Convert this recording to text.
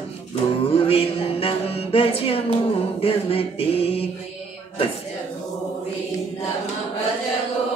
ગોવિંદમ ભજ મૂઢમતે.